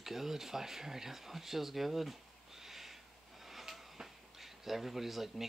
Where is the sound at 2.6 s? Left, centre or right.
Centre.